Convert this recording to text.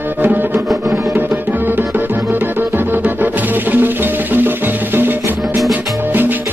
(no speech)